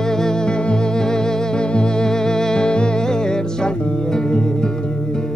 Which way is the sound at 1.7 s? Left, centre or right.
Left.